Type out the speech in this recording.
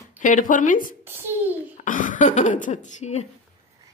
Head for means? ଛି। ଆଚ୍ଛା, ଛି।